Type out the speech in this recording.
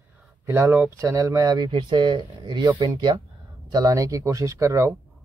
फिलहाल वो चैनल मैं अभी फिर से रीओपन किया, चलाने की कोशिश कर रहा हूँ।